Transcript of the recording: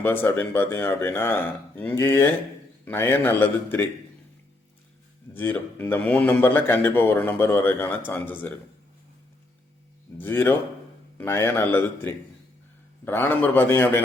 Numbers அப்படின்னு பார்த்தீங்க அப்படின்னா இங்கேயே 9 அல்லது 3, 0, இந்த மூணு நம்பரில் கண்டிப்பாக ஒரு நம்பர் வர்றதுக்கான சான்சஸ் இருக்கும். 0, 9 அல்லது 3. ட்ரா நம்பர் பார்த்தீங்க அப்படின்னா.